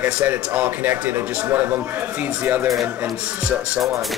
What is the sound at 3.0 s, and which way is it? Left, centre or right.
Speech, centre.